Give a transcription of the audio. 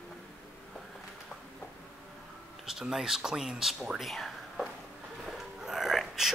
Just a nice, clean sporty. All right,